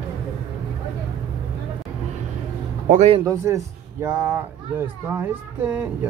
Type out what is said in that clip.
Ok, entonces ya está este, ya.